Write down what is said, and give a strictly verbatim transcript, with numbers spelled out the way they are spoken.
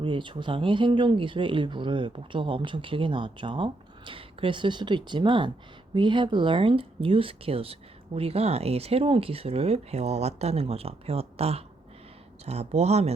우리 조상의 생존 기술의 일부를. 목적어가 엄청 길게 나왔죠. 그랬을 수도 있지만 we have learned new skills. 우리가 이 새로운 기술을 배워왔다는 거죠. 배웠다. 자, 뭐 하면